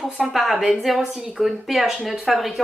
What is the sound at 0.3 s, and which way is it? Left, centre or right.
Speech, centre.